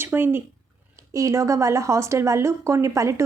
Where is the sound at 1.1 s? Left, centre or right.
Right.